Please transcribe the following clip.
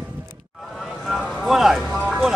过来，过来。